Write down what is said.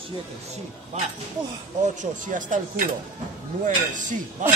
7, sí, va. 8, sí, hasta el culo. 9, sí, va.